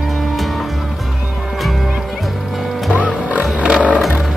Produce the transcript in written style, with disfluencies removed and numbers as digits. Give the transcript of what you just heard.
(no speech)